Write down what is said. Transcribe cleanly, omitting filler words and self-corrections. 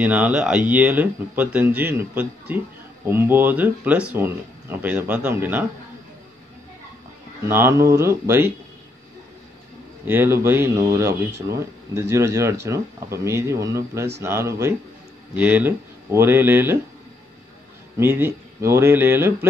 4 ஐ 7 35 39 plus 1. அப்போ இதை பார்த்தோம் அப்படின்னா 400 பை 7 பை 100 அப்படின்னு சொல்லுவோம். இந்த 0 0 அடிச்சிடும். அப்போ மீதி 1 ப்ளஸ் 4 பை 7, ஒரே ஏழு ஏழு, மீதி ஒரே ஏழு ஏழு.